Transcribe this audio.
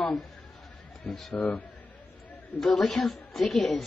I think so. But look how thick it is.